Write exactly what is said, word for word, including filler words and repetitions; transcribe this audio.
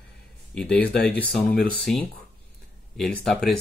E desde a edição número cinco, ele está presente.